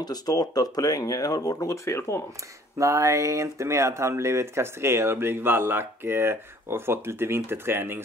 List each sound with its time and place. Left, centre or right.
0.0 s speech: left
2.8 s speech: right